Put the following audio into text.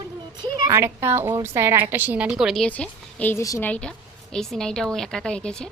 আর একটা ওর স্যার আর একটা সিনারি করে দিয়েছে, এই যে সিনারিটা, এই সিনারিটা ও একা একা এঁকেছে।